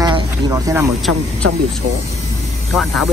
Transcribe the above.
Thì nó sẽ nằm ở trong biển số. Các bạn tháo.